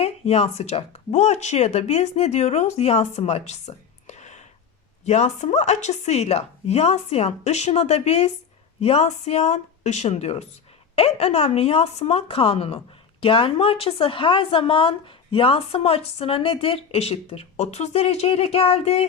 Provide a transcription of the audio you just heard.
Yansıyacak. Bu açıya da biz ne diyoruz? Yansıma açısı. Yansıma açısıyla yansıyan ışına da biz yansıyan ışın diyoruz. En önemli yansıma Kanunu. Gelme açısı her zaman yansıma açısına nedir? Eşittir. 30 dereceyle geldi.